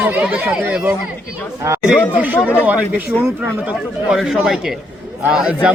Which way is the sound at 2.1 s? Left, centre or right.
Right.